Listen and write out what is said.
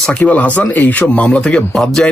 সাকিব আল হাসান এইসব মামলা থেকে বাদ যায়।